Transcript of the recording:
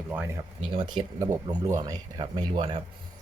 ร้อยนะครับนี่ก็มา test ระบบลมรั่วไหมนะครับ ไม่รั่วนะครับ